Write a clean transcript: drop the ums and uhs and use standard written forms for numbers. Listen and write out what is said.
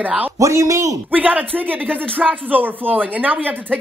Out? What do you mean? We got a ticket because the trash was overflowing, and now we have to take